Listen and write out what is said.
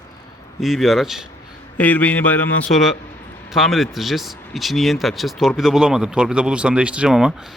İyi bir araç. Airbag'ini bayramdan sonra tamir ettireceğiz. İçini yeni takacağız. Torpido bulamadım. Torpido bulursam değiştireceğim ama.